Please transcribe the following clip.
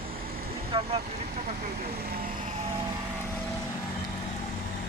İnşallah birlikte başaracağız.